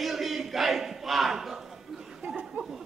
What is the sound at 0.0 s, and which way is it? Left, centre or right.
Battle cry, centre.